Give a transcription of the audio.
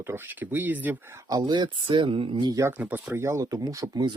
Трошечки виїздів, але це ніяк не посприяло тому, щоб ми.